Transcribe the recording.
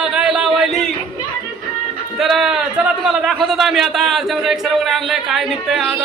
काय लावायली. तर चला, तुम्हाला दाखवतो आम्ही आता अर्चनाचा एक्सरे वगैरे आणलाय, काय निघतंय आज.